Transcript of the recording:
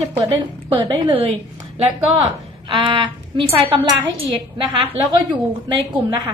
จะเปิดได้เลย แล้วก็ มีไฟล์ตำราให้อีกนะคะ แล้วก็อยู่ในกลุ่มนะคะ